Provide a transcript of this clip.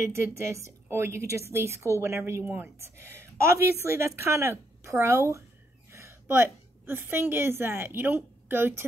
Did this, or you could just leave school whenever you want. Obviously, that's kind of pro, but the thing is that you don't go to